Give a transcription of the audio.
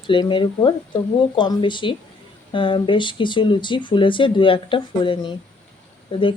ফ্লেমের উপর, তবুও কম বেশি বেশ কিছু লুচি ফুলেছে, দু একটা ফুলেনি। তো।